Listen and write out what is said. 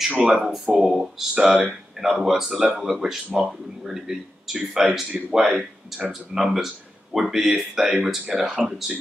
Neutral level for sterling, in other words, the level at which the market wouldn't really be too phased either way in terms of numbers, would be if they were to get a 100-seat